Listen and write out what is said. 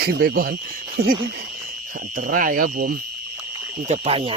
ขึ้นไปก่อน อันตรายครับผม มันจะปลาหยา